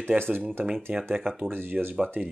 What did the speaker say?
GTS 2000 também tem até 14 dias de bateria.